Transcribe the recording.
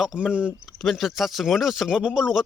มันเป็นสัตว์สงวนหรือสงวนผมบ่รู้ครับ